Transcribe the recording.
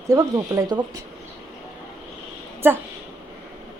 ते बघ झोपलाय तो बघ, जा.